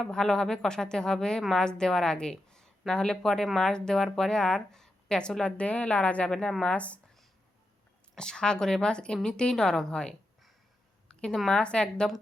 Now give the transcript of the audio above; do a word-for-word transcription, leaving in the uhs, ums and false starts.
ভালোভাবে কষাতে হবে মাছ দেওয়ার আগে, না হলে পরে মাছ দেওয়ার পরে আর প্যাঁচুলা দিয়ে লাড়া যাবে না। মাছ, সাগরের মাছ এমনিতেই নরম হয়, কিন্তু মাছ একদম।